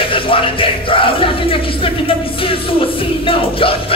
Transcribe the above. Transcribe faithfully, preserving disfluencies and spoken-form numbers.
Just wanna dig through. I'm laughing at you slipping up your sins to a C no. Judgment.